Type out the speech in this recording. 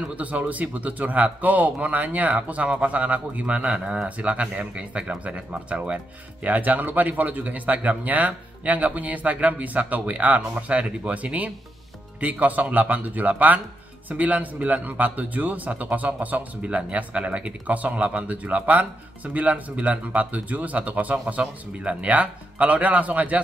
Butuh solusi, butuh curhat, kok mau nanya aku sama pasangan aku gimana? Nah, silahkan DM ke Instagram saya @marcelwen. Ya, jangan lupa di follow juga Instagramnya. Yang nggak punya Instagram bisa ke WA, nomor saya ada di bawah sini di 0878 9947 1009 ya. Sekali lagi di 0878 9947 1009 ya. Kalau udah langsung aja.